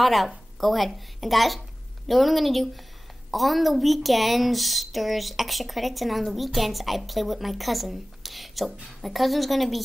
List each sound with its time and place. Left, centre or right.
0.0 s a woman's voice: centre